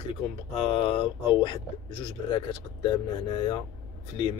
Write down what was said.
لكم بقاو واحد جوج براكات قدامنا هنايا في اليمين.